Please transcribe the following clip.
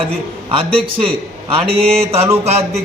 अध्यक्ष आणि तालुका अध्यक्ष.